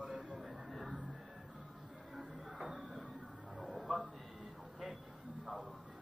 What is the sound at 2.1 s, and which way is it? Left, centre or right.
Music, centre.